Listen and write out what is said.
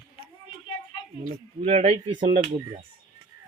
মানে পুরাটাই পিছনটা গোদরাজ।